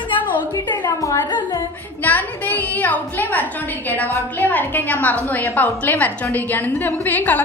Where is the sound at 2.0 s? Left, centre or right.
Left.